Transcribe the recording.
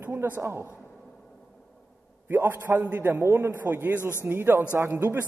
Tun das auch. Wie oft fallen die Dämonen vor Jesus nieder und sagen, du bist